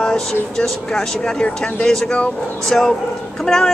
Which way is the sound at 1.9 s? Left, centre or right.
Centre.